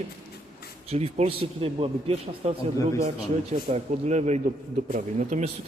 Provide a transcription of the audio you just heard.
Czyli w Polsce tutaj byłaby pierwsza stacja, Od lewej strony. druga, trzecia, tak, od lewej do prawej. Natomiast tutaj